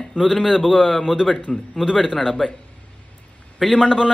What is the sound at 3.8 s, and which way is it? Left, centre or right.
Speech, centre.